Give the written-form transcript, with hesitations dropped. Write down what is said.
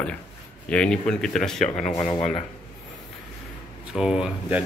Yang ini pun kita dah siapkan awal-awal lah. So jadi.